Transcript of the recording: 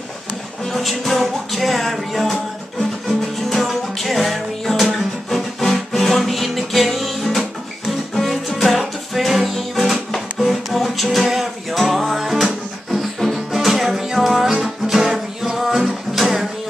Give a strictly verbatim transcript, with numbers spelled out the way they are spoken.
Don't you know we'll carry on? Don't you know we'll carry on? Money in the game, it's about the fame. Won't you carry on? Carry on, carry on, carry on.